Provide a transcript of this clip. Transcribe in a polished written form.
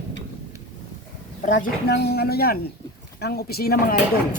Project ng ano yan, ng opisina mga idol.